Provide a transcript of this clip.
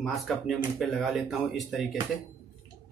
Mask अपने मुंह पे लगा लेता हूँ इस तरीके से।